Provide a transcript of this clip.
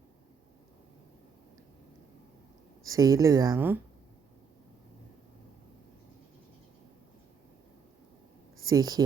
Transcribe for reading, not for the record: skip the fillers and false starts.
สีเหลือง สีเขียว